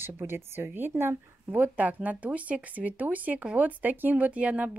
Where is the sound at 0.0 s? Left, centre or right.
Right.